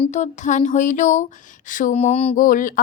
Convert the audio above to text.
অন্তর্ধান হইল। সুমঙ্গল।